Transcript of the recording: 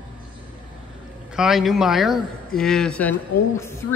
Kai Newmeyer is an 03.